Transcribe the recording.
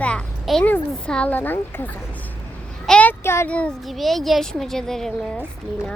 En hızlı sallanan kazanır. Evet, gördüğünüz gibi yarışmacılarımız Lina.